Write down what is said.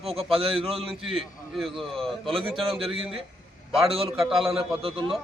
ఒక 15 రోజుల నుంచి తొలగించడం జరిగింది బాడుగలు కట్టాలనే పద్ధతుల్లో.